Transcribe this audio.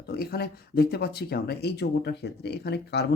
তো এখানে দেখতে পাচ্ছি কি আমরা এই যৌগটার ক্ষেত্রে এখানে কার্বন।